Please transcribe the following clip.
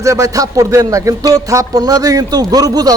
যে ভাই থাপ্পড় দেন না, কিন্তু থাপ্পড় না দিয়ে কিন্তু গরু বোঝা।